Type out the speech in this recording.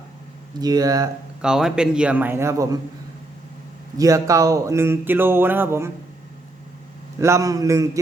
เหยื่อเก่าให้เป็นเหยื่อใหม่นะครับผม เหยื่อเก่า1กิโลนะครับผม ลำ1กิ